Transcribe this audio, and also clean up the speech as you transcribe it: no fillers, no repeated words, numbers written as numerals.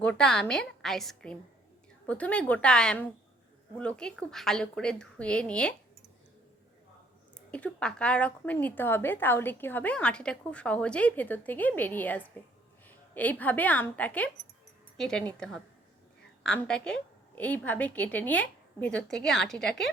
গোটা আমের আইসক্রিম। প্রথমে গোটা আমগুলোকে খুব ভালো করে ধুয়ে নিয়ে একটু পাকা রকমের নিতে হবে, তাহলে কি হবে, আঁটিটা খুব সহজেই ভেতর থেকে বেরিয়ে আসবে। এইভাবে আমটাকে কেটে নিতে হবে। আমটাকে এইভাবে কেটে নিয়ে ভেতর থেকে আঁটিটাকে।